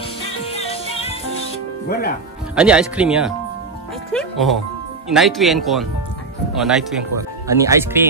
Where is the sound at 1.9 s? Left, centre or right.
Left.